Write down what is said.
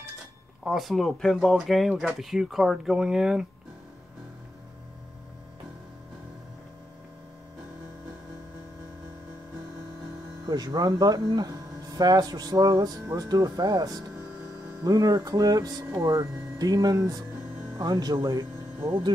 Awesome little pinball game. We got the HuCard going in. Push run button. Fast or slow? Let's do it fast. Lunar Eclipse or Demons Undulate. We'll do